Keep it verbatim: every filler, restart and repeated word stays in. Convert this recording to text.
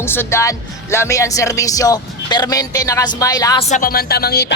Sudan, lami ang serbisyo, permente nakasmile, asa pa man ta mangita.